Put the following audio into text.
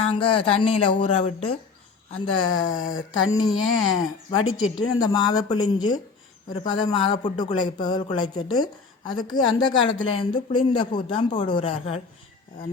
நாங்கள் தண்ணியில் ஊற விட்டு அந்த தண்ணியை வடிச்சிட்டு அந்த மாவை பிழிஞ்சு ஒரு பதமாக புட்டு குழைப்பவர் குழைச்சிட்டு அதுக்கு அந்த காலத்துலேருந்து புளிந்த பூ தான் போடுகிறார்கள்.